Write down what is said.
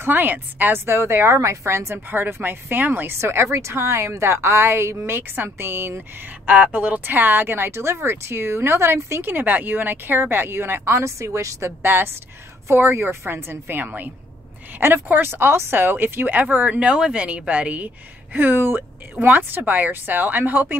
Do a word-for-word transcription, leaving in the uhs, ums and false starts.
Clients as though they are my friends and part of my family. So every time that I make something up, a little tag, and I deliver it to you, know that I'm thinking about you and I care about you and I honestly wish the best for your friends and family. And of course, also, if you ever know of anybody who wants to buy or sell, I'm hoping